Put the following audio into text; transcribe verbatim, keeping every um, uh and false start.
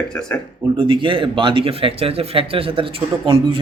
Sir? উল্টো দিকে বাঁ দিকে ফ্র্যাকচার আছে, ফ্র্যাকচারের সাথে একটা ছোটো কন্টিউশন।